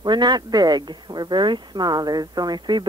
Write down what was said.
We're not big. We're very small. There's only 3